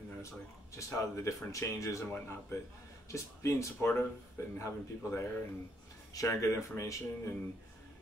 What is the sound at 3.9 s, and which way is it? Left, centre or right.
Speech, left.